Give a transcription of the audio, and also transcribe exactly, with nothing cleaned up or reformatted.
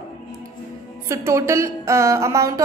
So total uh, amount.